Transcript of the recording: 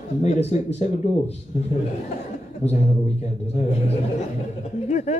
And made her sleep with seven dwarfs. It was a hell of a weekend, I tell you.